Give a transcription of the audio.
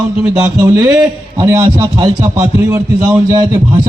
तुम्ही दाखवले आणि अशा खालच्या पातळीवरती जाऊन जे आहे ते भाषा.